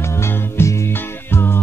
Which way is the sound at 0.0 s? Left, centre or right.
Left.